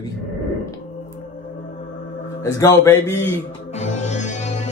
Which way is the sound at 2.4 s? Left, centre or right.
Centre.